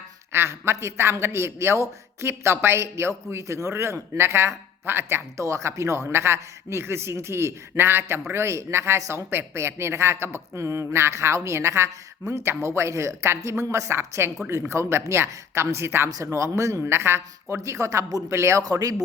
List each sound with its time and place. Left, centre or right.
0.3 s a man's voice: right
5.4 s a man's voice: right
16.2 s speech: right
16.8 s a man's voice: right
17.6 s speech: right
18.6 s speech: right